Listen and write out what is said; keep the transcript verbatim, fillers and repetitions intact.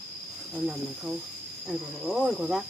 เอานำของเขาอันก็โอ้ยข่อยว่า